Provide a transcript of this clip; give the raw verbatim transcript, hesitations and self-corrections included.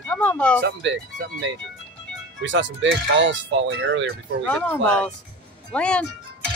Come on, balls. Something big, something major. We saw some big balls falling earlier before we hit the Come on, flag. balls. Land.